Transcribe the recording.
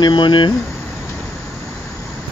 Money.